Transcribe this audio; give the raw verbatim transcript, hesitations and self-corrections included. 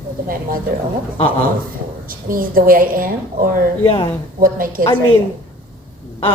What am I a mother of? Uh-uh. Me, the way I am, or Yeah. what my kids are I mean,